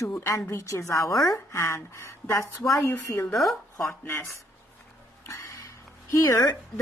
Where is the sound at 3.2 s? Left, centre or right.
Centre.